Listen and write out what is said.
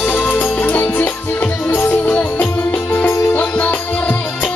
Lanjut.